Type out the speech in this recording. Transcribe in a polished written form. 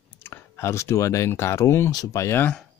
Harus diwadahin karung supaya